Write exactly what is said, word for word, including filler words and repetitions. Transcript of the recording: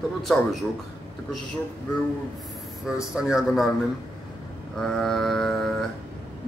To był cały żuk, tylko że żuk był w stanie agonalnym. Eee,